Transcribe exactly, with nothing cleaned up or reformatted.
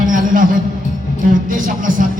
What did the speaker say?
आलेलो आहोत, तो उद्देश आपला साध्य.